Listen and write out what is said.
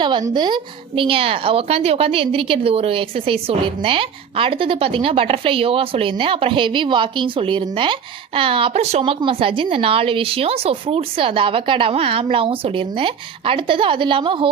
வந்து நீங்கள் உட்காந்து உட்காந்து எந்திரிக்கிறது ஒரு எக்ஸசைஸ் சொல்லியிருந்தேன். அடுத்தது பார்த்தீங்கன்னா பட்டர்ஃப்ளை யோகா சொல்லியிருந்தேன். அப்புறம் ஹெவி வாக்கிங் சொல்லியிருந்தேன். அப்புறம் ஸ்டொமக் மசாஜ். இந்த 4 விஷயம். ஸோ ஃப்ரூட்ஸ் அந்த அவக்காடாவும் ஆம்லாவும் சொல்லியிருந்தேன். அடுத்தது அது இல்லாமல்